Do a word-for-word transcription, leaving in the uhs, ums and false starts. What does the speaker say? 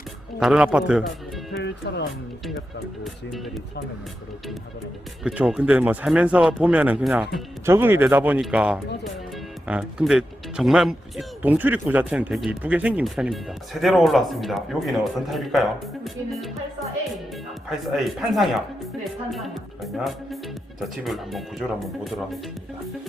다른 아파트. 호텔처럼 생겼다고 지인들이 처음에는 그렇긴 하더라고요. 그쵸. 근데 뭐 살면서 보면은 그냥 적응이 되다 보니까. 맞아요. 아, 근데 정말 이 동출입구 자체는 되게 이쁘게 생긴 편입니다. 세대로 올라왔습니다. 여기는 어떤 타입일까요? 여기는 팔십사 에이입니다. 팔십사 에이 판상형. 네, 판상형. 그러면 자, 집을 한번 구조를 한번 보도록 하겠습니다.